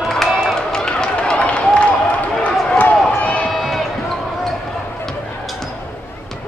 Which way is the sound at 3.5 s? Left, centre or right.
Centre.